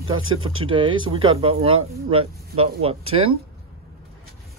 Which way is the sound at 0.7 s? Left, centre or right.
Centre.